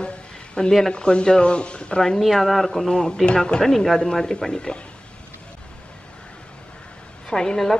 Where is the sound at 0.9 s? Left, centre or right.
Left.